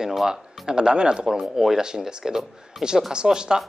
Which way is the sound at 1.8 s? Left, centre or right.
Right.